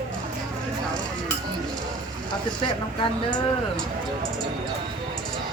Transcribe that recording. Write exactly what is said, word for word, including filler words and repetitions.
เอาแซ่บๆน้ำกันเด้อ.